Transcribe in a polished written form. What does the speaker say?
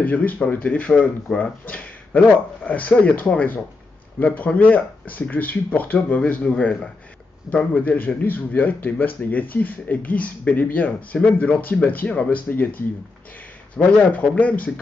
Virus par le téléphone, quoi. Alors, à ça, il y a trois raisons. La première, c'est que je suis porteur de mauvaises nouvelles. Dans le modèle Janus, vous verrez que les masses négatives existent bel et bien. C'est même de l'antimatière à masse négative. Seulement, il y a un problème, c'est